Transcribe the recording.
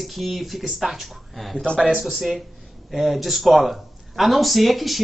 Que fica estático. Então parece que você descola. A não ser que